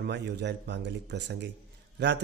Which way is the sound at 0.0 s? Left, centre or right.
Right.